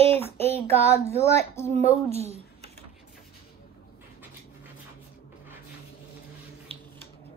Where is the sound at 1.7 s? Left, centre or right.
Right.